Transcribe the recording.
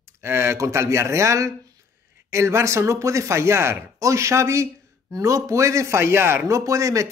contra el Villarreal. El Barça no puede fallar. Hoy Xavi no puede fallar, no puede meter.